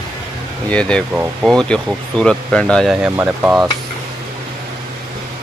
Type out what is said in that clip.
ये देखो, बहुत ही खूबसूरत प्रिंट आया है हमारे पास।